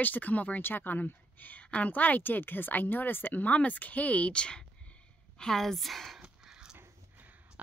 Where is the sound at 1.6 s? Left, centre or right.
Left.